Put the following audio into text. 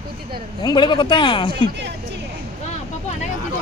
ಹೆಂಗ್ ಬೆಳಿಬೇಕು ಗೊತ್ತಾ?